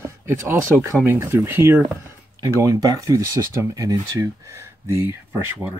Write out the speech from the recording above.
It's also coming through here and going back through the system and into the freshwater.